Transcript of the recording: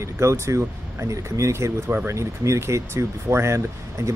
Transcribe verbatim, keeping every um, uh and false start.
To go to. I need to communicate with whoever I need to communicate to beforehand and give